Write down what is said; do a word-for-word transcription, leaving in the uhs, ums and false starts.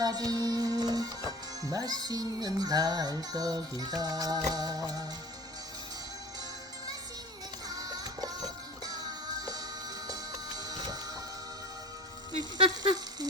가득 맛있는 달떡이다.